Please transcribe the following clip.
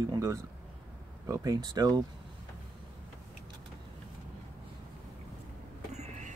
One goes propane stove.